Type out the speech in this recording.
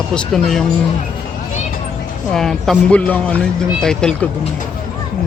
Tapos ko na yung tambol lang ano yung title ko dun.